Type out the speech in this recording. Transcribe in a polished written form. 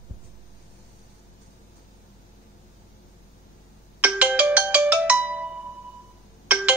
(no speech)